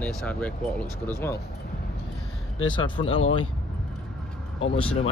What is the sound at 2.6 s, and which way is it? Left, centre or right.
Speech, centre.